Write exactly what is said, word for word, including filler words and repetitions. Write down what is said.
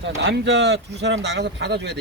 자, 남자 두 사람 나가서 받아줘야 돼.